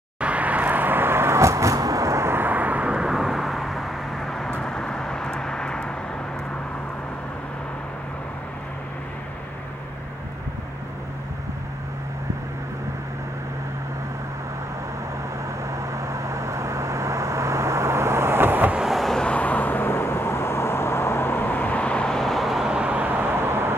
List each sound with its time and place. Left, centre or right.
0.2 s vehicle: right
2.2 s vehicle: right
3.1 s vehicle: centre
15.7 s vehicle: right
18.9 s vehicle: centre
19.1 s vehicle: centre
22.7 s vehicle: centre